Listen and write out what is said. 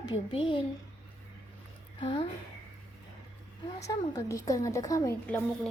You been? Ha? Asa man kagikan nga daghan may lamok ni?